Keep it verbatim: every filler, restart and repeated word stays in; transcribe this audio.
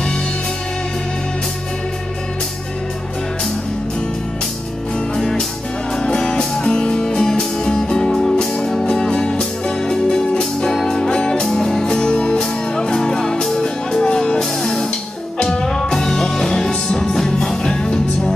I love you something my entire.